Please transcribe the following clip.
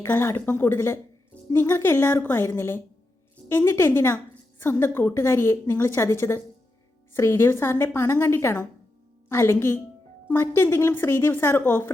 ക്കാൾ അടുപ്പം കൂടുതൽ നിങ്ങൾക്ക് എല്ലാവർക്കും ആയിരുന്നില്ലേ? എന്നിട്ട് എന്തിനാ സ്വന്തം കൂട്ടുകാരിയെ നിങ്ങൾ ചതിച്ചത്? ശ്രീദേവ് സാറിന്റെ പണം കണ്ടിട്ടാണോ? അല്ലെങ്കിൽ മറ്റെന്തെങ്കിലും ശ്രീദേവ് സാർ ഓഫർ